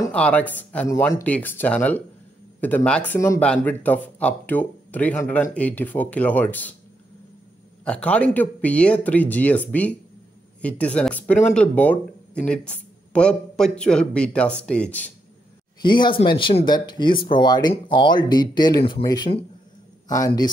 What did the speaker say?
RX and 1 TX channel with a maximum bandwidth of up to 384 kHz. According to PA3GSB, it is an experimental board in its perpetual beta stage. He has mentioned that he is providing all detailed information and is